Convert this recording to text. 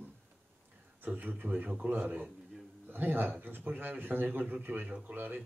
To zrzuciłeś okulary. A jak? Spojrzałeś na niego, rzuciłeś okulary.